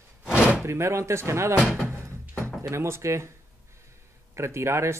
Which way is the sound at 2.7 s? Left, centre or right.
Right.